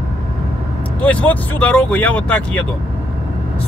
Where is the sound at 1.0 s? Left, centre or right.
Centre.